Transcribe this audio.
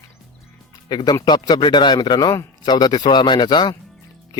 एकदम टॉपचा ब्रीडर आहे मित्रांनो, 14 ते 16 महिन्याचा.